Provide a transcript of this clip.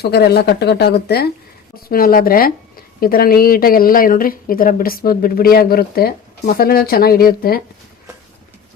ಬೇಕಾದ್ರೆ ಎಲ್ಲ ಕಟ್ಟು ಕಟ್ಟಾಗುತ್ತೆ. ಸ್ಪೂನಲ್ಲಾದರೆ ಈ ಥರ ನೀಟಾಗಿ ಎಲ್ಲ ನೋಡ್ರಿ, ಈ ಥರ ಬಿಡಿಸ್ಬೋದು, ಬಿಡಿ ಬಿಡಿಯಾಗಿ ಬರುತ್ತೆ. ಮಸಾಲೆ ಚೆನ್ನಾಗಿ ಹಿಡಿಯುತ್ತೆ.